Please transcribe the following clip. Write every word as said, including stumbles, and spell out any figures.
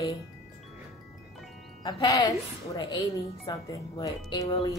I passed with an eighty something, but it really.